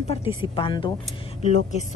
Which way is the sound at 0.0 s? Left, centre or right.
Left.